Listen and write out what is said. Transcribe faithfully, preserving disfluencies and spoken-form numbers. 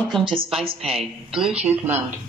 Welcome to SpicePay. Bluetooth mode.